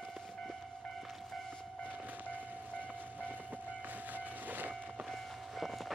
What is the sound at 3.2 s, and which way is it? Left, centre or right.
Train, right.